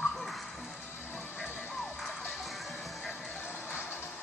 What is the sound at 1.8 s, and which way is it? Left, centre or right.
Music, centre.